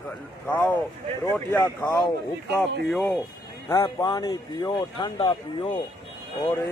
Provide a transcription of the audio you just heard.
खाओ, रोटियां खाओ, हुक्का पियो, है पानी पियो, ठंडा पियो। और।